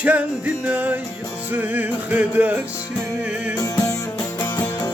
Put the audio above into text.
Kendine yazık edersin.